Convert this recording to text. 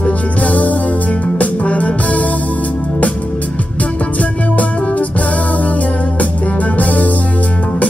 But she's gone to by the phone. Anytime you want, just call me up and I'll answer you.